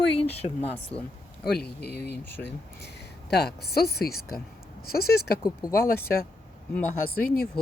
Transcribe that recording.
Іншим маслом, олією іншою. Так, сосиска. Сосиска купувалася в магазині в